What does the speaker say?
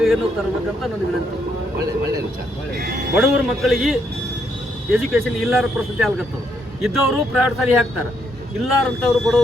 ತರಬೇಕಂತ ನನ್ನ ವಿನಂತಿ. ಒಳ್ಳೆ ಒಳ್ಳೆ ವಿಚಾರ, ಒಳ್ಳೆ. ಬಡವರ ಮಕ್ಕಳಿಗೆ ಎಜುಕೇಶನ್ ಇಲ್ಲಾರ ಪರಿಸ್ಥಿತಿ ಆಗ್ತದ. ಇದ್ದವರು ಪ್ರೈವೇಟ್ ಶಾಲೆ ಹಾಕ್ತಾರೆ, ಇಲ್ಲಾರಂಥವ್ರು ಬಡವರು.